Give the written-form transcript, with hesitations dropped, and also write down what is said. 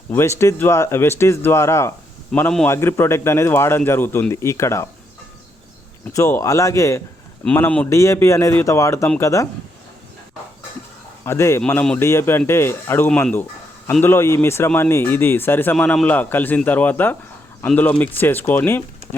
Vestige ద్వారా మనము agri product అనేది వాడడం జరుగుతుంది ఇక్కడ. సో అలాగే మనము డిఏపి అనేది వాడతాం కదా, అదే మనము డిఏపి అంటే అడుగు మందు. అందులో ఈ మిశ్రమాన్ని ఇది సరిసమానంలా కలిసిన తర్వాత అందులో మిక్స్ చేసుకొని.